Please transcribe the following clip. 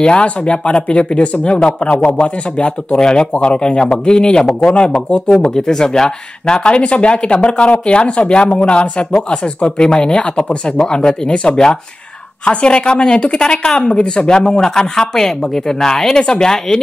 Ya sob ya, pada video-video sebelumnya udah pernah gua buatin sob ya tutorialnya karaokean yang begini, ya begono, ya begotu begitu sob ya. Nah kali ini sob ya kita berkaraokean sob ya menggunakan setbox Asus Go Prima ini ataupun setbox Android ini sob ya. Hasil rekamannya itu kita rekam begitu sob ya menggunakan HP begitu. Nah ini sob ya, ini